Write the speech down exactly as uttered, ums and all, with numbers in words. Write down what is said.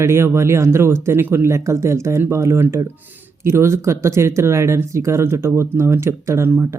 Ready అవ్వాలి, అందరూ వస్తేనే కొన్ని లెక్కలు తేలుతాయని బాలు అంటాడు. ఈరోజు కొత్త చరిత్ర రాయడానికి శ్రీకారం చుట్టబోతున్నామని చెప్తాడనమాట.